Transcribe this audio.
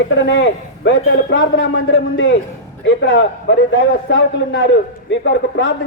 ఇక్కడనే బేతేలు ప్రార్థనా మందిరం ఉంది. ఇక్కడ మరి దైవ సేవకులు ఉన్నారు. మీ కొరకు ప్రార్థన.